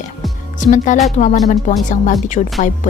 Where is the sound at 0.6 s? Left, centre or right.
Left.